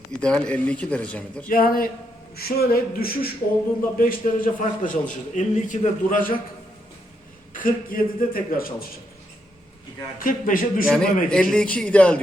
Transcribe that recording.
İdeal 52 derece midir? Yani şöyle, düşüş olduğunda 5 derece farkla çalışır. 52'de duracak, 47'de tekrar çalışacak. 45'e Yani düşürmemek için. 52 ideal.